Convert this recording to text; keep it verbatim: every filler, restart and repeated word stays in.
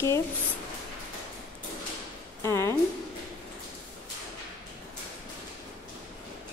Caves and.